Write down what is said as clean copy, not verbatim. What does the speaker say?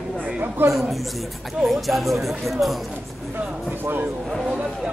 More music at NigerLoaded.com.